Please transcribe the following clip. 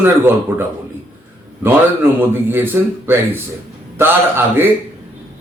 গল্পটা বলি। নরেন্দ্র মোদী গিয়েছেন প্যারিসে, তার আগে।